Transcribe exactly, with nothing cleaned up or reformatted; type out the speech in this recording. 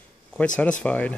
Quite satisfied.